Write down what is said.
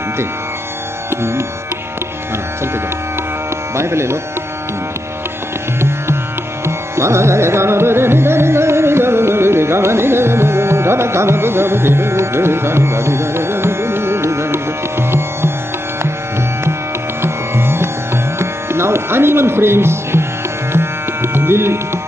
अंते। हाँ, चलते जाओ, बाएं पे ले लो। Now uneven frames will